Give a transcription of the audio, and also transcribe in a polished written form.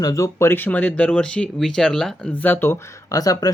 जो परीक्षेमध्ये दरवर्षी विचारला जातो असा प्रश्न.